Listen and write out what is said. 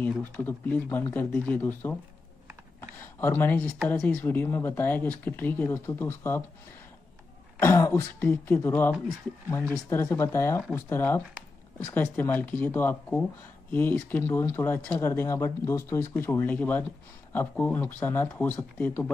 है दोस्तों, तो प्लीज़ बंद कर दीजिए दोस्तों। और मैंने जिस तरह से इस वीडियो में बताया कि उसकी ट्रिक है दोस्तों, तो उसको आप उस ट्रिक के थ्रू आप मैंने जिस तरह से बताया उस तरह आप उसका इस्तेमाल कीजिए, तो आपको ये स्किन टोन थोड़ा अच्छा कर देगा। बट दोस्तों इसको छोड़ने के बाद आपको नुकसानात हो सकते हैं। तो।